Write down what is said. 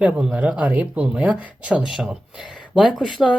Ve bunları arayıp bulmaya çalışalım. Baykuşlar.